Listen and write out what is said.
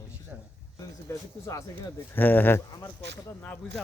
Basic কিছু আছে কিনা দেখ। হ্যাঁ। আমার কথাটা না বুঝে।